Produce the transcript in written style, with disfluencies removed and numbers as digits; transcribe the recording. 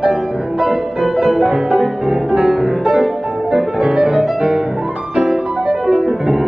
(no speech)